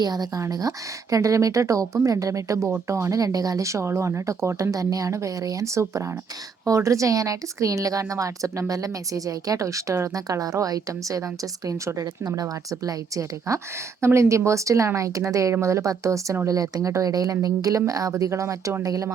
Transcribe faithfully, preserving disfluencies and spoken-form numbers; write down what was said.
ചെയ്യാതെ കാണുക. രണ്ടര മീറ്റർ ടോപ്പും രണ്ടര മീറ്റർ ബോട്ടവും ആണ്, രണ്ടേകാല് ഷോളും ആണ് കേട്ടോ. കോട്ടൺ തന്നെയാണ്, വെയർ ചെയ്യാൻ സൂപ്പറാണ്. ഓർഡർ ചെയ്യാനായിട്ട് സ്ക്രീനിൽ കാണുന്ന വാട്സപ്പ് നമ്പറിൽ മെസ്സേജ് അയക്കുക കേട്ടോ. ഇഷ്ടപ്പെടുന്ന കളറോ ഐറ്റംസോ ഏതാണെന്ന് വെച്ചാൽ സ്ക്രീൻഷോട്ട് എടുത്ത് നമ്മുടെ വാട്സപ്പിൽ അയച്ചു തരിക. നമ്മൾ ഇന്ത്യൻ പോസ്റ്റിലാണ് അയക്കുന്നത്. ഏഴ് മുതൽ പത്ത് ദിവസത്തിനുള്ളിൽ എത്തും കേട്ടോ. ഇടയിൽ എന്തെങ്കിലും അവധികളോ മറ്റോ ഉണ്ടെങ്കിൽ.